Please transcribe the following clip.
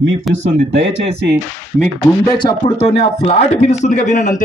మీ పిలుస్తుంది. దయచేసి మీ గుండె చప్పుడుతోనే ఆ ఫ్లాట్ పిలుస్తుందిగా వినండి అంతే.